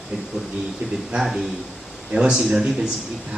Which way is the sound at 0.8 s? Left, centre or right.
Centre.